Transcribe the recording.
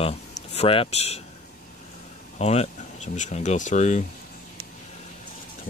Fraps on it. So I'm just going to go through, come